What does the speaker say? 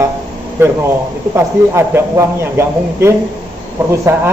Verno, itu pasti ada uangnya, nggak mungkin perusahaan.